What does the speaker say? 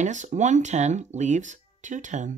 Minus 1 10 leaves 2 tens.